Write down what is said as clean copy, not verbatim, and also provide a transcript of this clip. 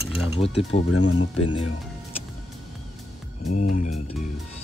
Já vou ter problema no pneu. Oh, meu Deus.